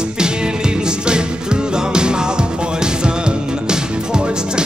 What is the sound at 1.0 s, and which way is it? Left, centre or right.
Music, right.